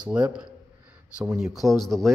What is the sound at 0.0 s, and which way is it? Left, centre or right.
Speech, centre.